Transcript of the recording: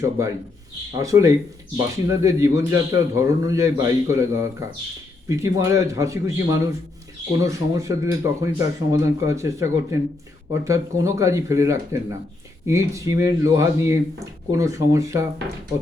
সব বাড়ি। আসলে বাসিন্দাদের জীবনযাত্রার ধরন অনুযায়ী বাড়ি করা দরকার। প্রীতি মহারাজ হাসি খুশি মানুষ, কোনো সমস্যা দিলে তখনই তার সমাধান করার চেষ্টা করতেন, অর্থাৎ কোনো কাজই ফেলে রাখতেন না। ইট, সিমেন্ট, লোহা নিয়ে কোনো সমস্যা।